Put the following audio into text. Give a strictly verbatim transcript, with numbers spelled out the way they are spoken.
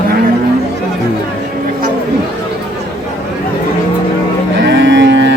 হুম।